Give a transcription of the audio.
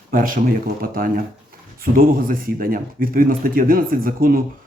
Перше моє клопотання судового засідання. Відповідно статті 11 закону.